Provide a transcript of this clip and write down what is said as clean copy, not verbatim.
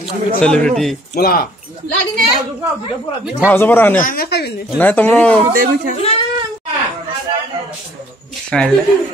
Celebrity. ଭାଉଜ ପରା ନାଇଁ ତମର।